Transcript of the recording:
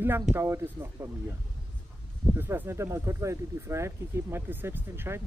Wie lange dauert es noch bei mir? Das, was nicht einmal Gott, weil er dir die Freiheit gegeben hat, das selbst entscheiden.